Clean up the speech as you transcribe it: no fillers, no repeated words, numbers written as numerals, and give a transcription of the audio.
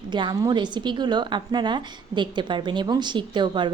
গ্রাম্য রেসিপিগুলো আপনারা দেখতে পারবেন এবং শিখতেও পারবেন।